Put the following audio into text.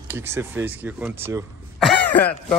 O que que você fez? O que aconteceu?